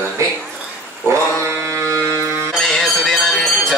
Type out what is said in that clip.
ఓం మే సుదినం.